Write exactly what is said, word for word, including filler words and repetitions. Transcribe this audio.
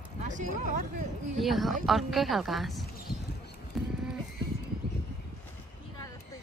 यो अर्कै खालको हाँस।